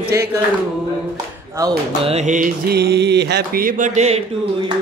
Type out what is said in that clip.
करू. आओ Maheshji, happy birthday to you.